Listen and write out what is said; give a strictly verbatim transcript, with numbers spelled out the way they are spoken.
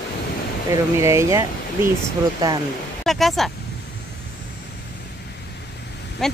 Pero mira, ella disfrutando. La casa.